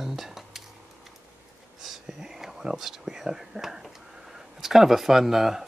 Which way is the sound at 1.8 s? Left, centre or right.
Centre.